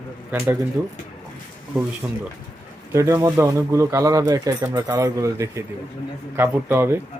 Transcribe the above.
প্যান্টটা কিন্তু খুবই সুন্দর। তো এটার মধ্যে অনেকগুলো কালার হবে, একে একে আমরা কালারগুলো দেখিয়ে দিব। কাপড়টা হবে।